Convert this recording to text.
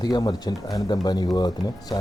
Radhika merchant Anant Ambani വിവാഹത്തിന്.